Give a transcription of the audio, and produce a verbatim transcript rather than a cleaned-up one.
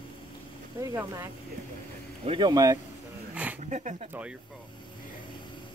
Way to go, Mac. Way to go, Mac. It's all your fault.